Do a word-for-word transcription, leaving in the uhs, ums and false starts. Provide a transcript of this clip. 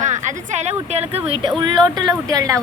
ആ, അത് ചില കുട്ടികൾക്ക് വീട്ടിൽ ഉള്ളോട്ടുള്ള കുട്ടികളുണ്ടാവും.